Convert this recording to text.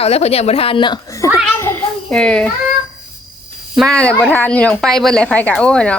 แล้วเพิ่นยังบ่ทันเนาะ เออ มาแล้วบ่ทันพี่น้องไปเบิดแล้วไผกะโอ้ยเนาะ